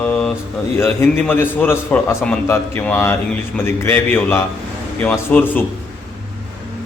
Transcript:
हिंदीमध्ये सोरस फळ असं म्हणतात किंवा इंग्लिशमध्ये ग्रॅव्हिओला किंवा सोरसूप.